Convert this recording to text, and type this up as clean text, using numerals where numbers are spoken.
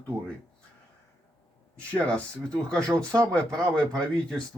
Ще раз, він каже, от саме праве правительство.